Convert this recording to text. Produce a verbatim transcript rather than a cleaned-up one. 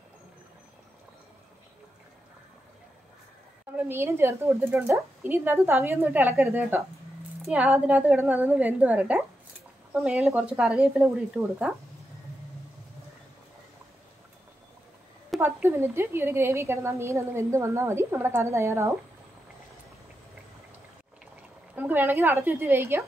നമ്മൾ മീനും ചേർത്ത് കൊടുത്തിട്ടുണ്ട്. ഇനി ഇതിനകത്ത് തവിയൊന്നും ഇട്ട് ഇളക്കരുത് കേട്ടോ. ഇനി അതിനകത്ത് കിടന്ന് അതൊന്ന് വെന്ത് വരട്ടെ. അപ്പം മേളിൽ കുറച്ച് കറിവേപ്പില കൂടി ഇട്ട് കൊടുക്കാം. പത്ത് മിനിറ്റ് ഈ ഒരു ഗ്രേവി കിടന്ന് ആ മീനൊന്ന് വെന്ത് വന്നാൽ മതി, നമ്മുടെ കറി തയ്യാറാവും. നമുക്ക് വേണമെങ്കിൽ അടച്ചു വെച്ച് വേവിക്കാം.